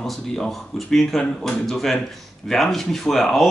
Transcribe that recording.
Musst du die auch gut spielen können und insofern wärme ich mich vorher auf.